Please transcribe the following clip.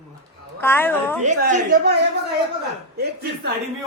काय हो? एक चीज, हे बघा, हे बघा, हे बघा, एक चीज. साडी मी.